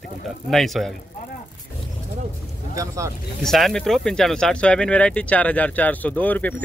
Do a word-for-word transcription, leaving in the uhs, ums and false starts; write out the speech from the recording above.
Quintal नई soybean. किसान मित्रों, पंचानवे साठ सोयाबीन वेराइटी चार हजार चार सौ दो रुपये प्रति।